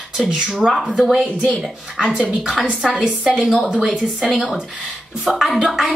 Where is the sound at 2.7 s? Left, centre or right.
Centre.